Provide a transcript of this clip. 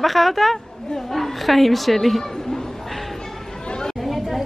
בחרת? חיים שלי.